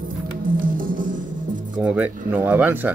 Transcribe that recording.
Como ve, no avanza.